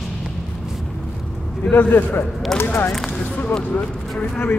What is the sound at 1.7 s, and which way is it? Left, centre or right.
Speech, left.